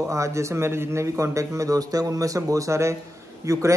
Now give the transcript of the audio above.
आज जैसे मेरे जितने भी कांटेक्ट में दोस्त हैं उनमें से बहुत सारे यूक्रेन।